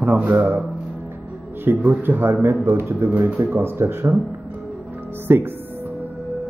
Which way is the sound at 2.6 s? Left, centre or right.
Right.